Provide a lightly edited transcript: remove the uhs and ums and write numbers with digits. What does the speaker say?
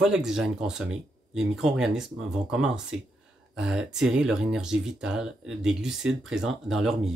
Fois l'oxygène consommé, les micro-organismes vont commencer à tirer leur énergie vitale des glucides présents dans leur milieu.